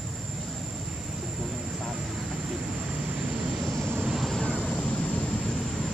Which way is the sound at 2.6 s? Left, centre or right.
Right.